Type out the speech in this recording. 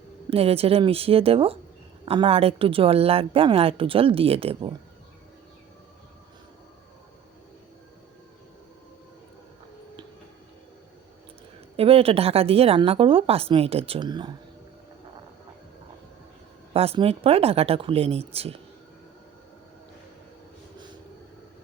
নেড়ে চেড়ে মিশিয়ে দেব। আমার আর একটু জল লাগবে, আমি আর একটু জল দিয়ে দেব। এবার এটা ঢাকা দিয়ে রান্না করব 5 মিনিটের জন্য। 5 মিনিট পরে ঢাকাটা খুলে নিচ্ছি।